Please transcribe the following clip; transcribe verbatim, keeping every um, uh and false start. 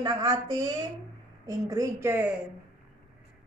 Ang ating ingredient.